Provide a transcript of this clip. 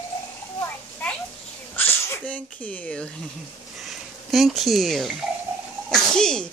Why, thank you. Thank you. Thank you.